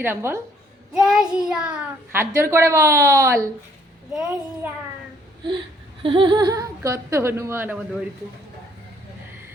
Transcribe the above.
শ্রীরাম বল। জয় শ্রীরাম। হাত জোর করে বল। জয় শ্রীরাম। কত হনুমান আমাদের বাড়িতে।